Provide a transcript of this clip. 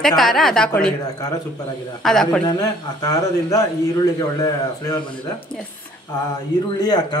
ಖಾರ ಅದು ಹಾಕೊಳ್ಳಿ. ಖಾರ ಸೂಪರ್ ಆಗಿದೆ. ಆ ಖಾರದಿಂದ ಈರುಳ್ಳಿಗೆ ಒಳ್ಳೆ ಫ್ಲೇವರ್ ಬಂದಿದೆ. ಆ ಈರುಳ್ಳಿ ಆ.